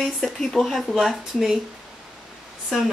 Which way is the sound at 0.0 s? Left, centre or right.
Centre.